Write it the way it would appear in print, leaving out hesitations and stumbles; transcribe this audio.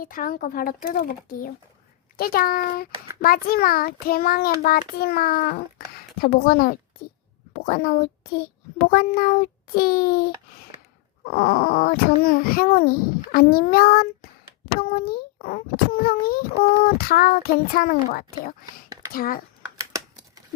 다음 거 바로 뜯어볼게요. 짜잔! 마지막, 대망의 마지막. 자, 뭐가 나올지, 뭐가 나올지, 뭐가 나올지. 저는 행운이, 아니면 평온이, 충성이, 다 괜찮은 것 같아요. 자.